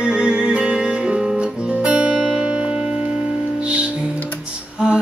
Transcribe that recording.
心在。